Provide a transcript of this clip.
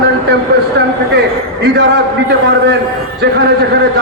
Tempo stand থেকে ইজারা নিতে পারবেন। যেখানে যেখানে।